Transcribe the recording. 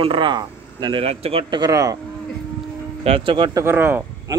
ఉండరా, నన్ను రెచ్చగొట్టకురా రెచ్చగొట్టకురా.